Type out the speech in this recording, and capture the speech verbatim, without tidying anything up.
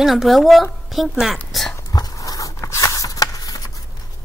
Umbrella, pink mat.